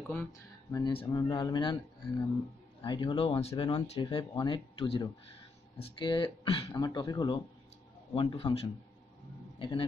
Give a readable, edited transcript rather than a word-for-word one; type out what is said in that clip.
My name Amanullah Alminan, ID হলো 171351820। আজকে আমার টপিক হলো 1 2 ফাংশন। এখানে।